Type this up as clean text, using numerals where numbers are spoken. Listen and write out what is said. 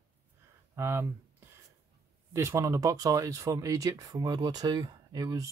This one on the box art is from Egypt, from World War II. It was